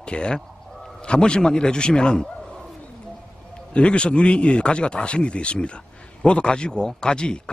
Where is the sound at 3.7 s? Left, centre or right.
Left.